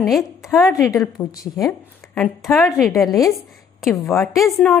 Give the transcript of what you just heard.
ने third riddle पूछी है and third riddle is कि what is not.